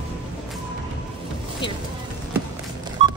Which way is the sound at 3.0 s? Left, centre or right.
Centre.